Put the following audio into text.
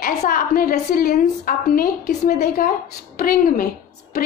ऐसा आपने रेसिलियंस आपने किस में देखा है? स्प्रिंग में।